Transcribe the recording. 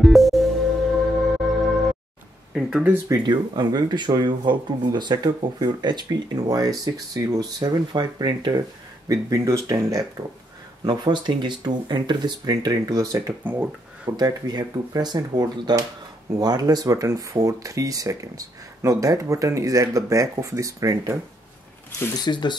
In today's video, I'm going to show you how to do the setup of your HP Envy 6075 printer with Windows 10 laptop. Now first thing is to enter this printer into the setup mode. For that we have to press and hold the wireless button for 3 seconds. Now that button is at the back of this printer. So this is the